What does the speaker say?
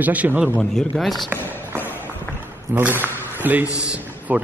There's actually another one here, guys. Another place for